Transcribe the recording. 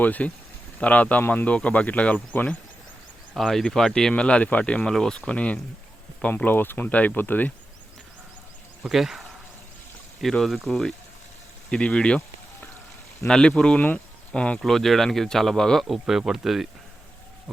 పోసి తర్వాత మందు ఒక బకెట్లో కలుపుకొని ఇది 40 ml, అది 40 ml పోసుకొని పంపులో పోసుకుంటే అయిపోతుంది. ఓకే, ఈ రోజుకు ఇది వీడియో. నల్లి పురుగును క్లోజ్ చేయడానికి ఇది చాలా బాగా ఉపయోగపడుతుంది.